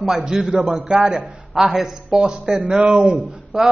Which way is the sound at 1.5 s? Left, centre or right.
Centre.